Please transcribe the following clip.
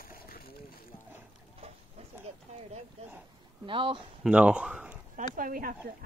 Doesn't get tired out, does it? No. No. That's why we have to.